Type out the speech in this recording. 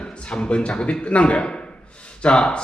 3번 작업이 끝난 거야. 자,